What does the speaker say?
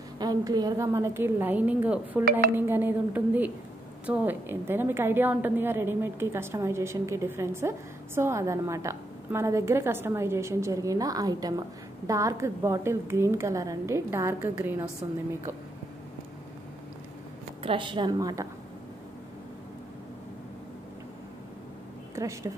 And క్లియర్గా మనకి lining, full lining అనేది ఉంటుంది. సో ఎంతైనా మీకు ఐడియా ఉంటుందిగా రెడీమేడ్కి కస్టమైజేషన్కి డిఫరెన్స్. సో అదనమాట మన దగ్గర కస్టమైజేషన్ జరిగిన item. Dark bottle green colour అండి, డార్క్ గ్రీన్ వస్తుంది మీకు, క్రష్డ్ అనమాట, క్రష్డ్.